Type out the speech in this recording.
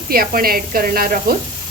ती आपण ॲड करणार आहोत.